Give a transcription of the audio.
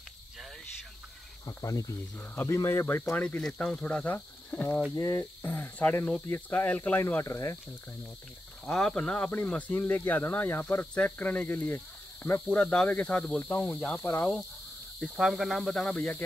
जय शंकर। हाँ, पानी पिए जी। अभी मैं ये भाई पानी पी लेता हूँ थोड़ा सा। ये 9.5 pH का एल्कलाइन वाटर है। Alkaline water. आप ना अपनी मशीन लेके आ जाना यहाँ पर चेक करने के लिए। मैं पूरा दावे के साथ बोलता हूँ, यहाँ पर आओ। इस फार्म का नाम बताना भैया क्या?